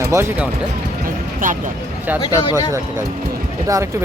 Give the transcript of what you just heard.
বয়সে কেমন এটা? 4 দাঁত। 4 দাঁত বয়সের একটা গাড়ি। এটা আরেকটু।